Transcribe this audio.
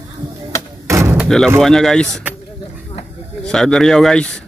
Inilah buahnya guys. Sayur Riau guys.